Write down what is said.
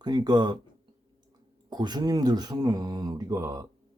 그러니까 고수님들 수는 우리가